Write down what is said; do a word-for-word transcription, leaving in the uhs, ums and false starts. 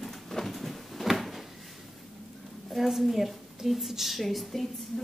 Размер тридцать шесть, тридцать два.